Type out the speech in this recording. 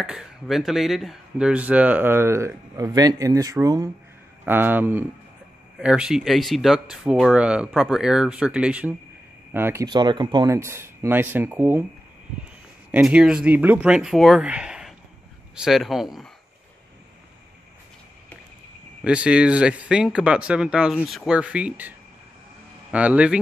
Ventilated. There's a vent in this room. AC duct for proper air circulation. Keeps all our components nice and cool. And here's the blueprint for said home. This is, I think, about 7,000 square feet living.